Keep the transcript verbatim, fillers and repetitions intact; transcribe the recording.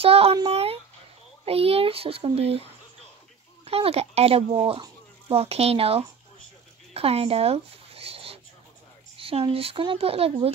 On mine right here, so it's gonna be kind of like an edible volcano, kind of. So I'm just gonna put like